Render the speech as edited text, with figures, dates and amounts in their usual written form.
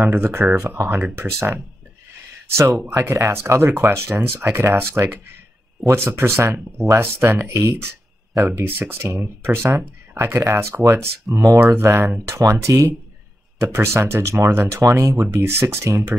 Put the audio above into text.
Under the curve 100%. So I could ask other questions. I could ask, like, what's the percent less than 8? That would be 16%. I could ask what's more than 20? The percentage more than 20 would be 16%.